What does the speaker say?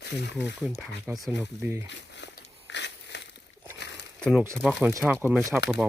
ขึ้นภูขึ้นผาก็สนุกดี สนุกเฉพาะคนชอบคนไม่ชอบก็บอก